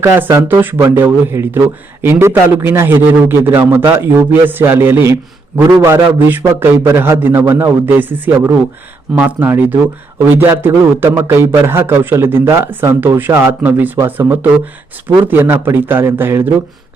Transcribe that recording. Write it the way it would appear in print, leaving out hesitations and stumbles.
ಸಂತೋಷ್ ಬಂಡೆ ಅವರು ಹೇಳಿದರು. ಇಂಡಿ ತಾಲೂಕಿನ ಹಿರೇರೂಗಿ ಗ್ರಾಮದ ಯುಬಿಎಸ್ ಶಾಲೆಯಲ್ಲಿ ಗುರುವಾರ ವಿಶ್ವ ಕೈಬರಹ ದಿನವನ್ನು ಉದ್ದೇಶಿಸಿ ಅವರು ಮಾತನಾಡಿದರು. ವಿದ್ಯಾರ್ಥಿಗಳು ಉತ್ತಮ ಕೈಬರಹ ಕೌಶಲ್ಯದಿಂದ ಸಂತೋಷ, ಆತ್ಮವಿಶ್ವಾಸ ಮತ್ತು ಸ್ಫೂರ್ತಿಯನ್ನ ಪಡೀತಾರೆ ಅಂತ ಹೇಳಿದರು.